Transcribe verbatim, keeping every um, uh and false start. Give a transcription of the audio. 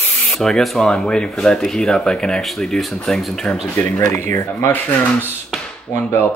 So I guess while I'm waiting for that to heat up, I can actually do some things in terms of getting ready here. Got mushrooms, one bell